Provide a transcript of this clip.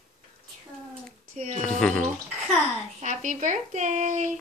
Two. Happy birthday.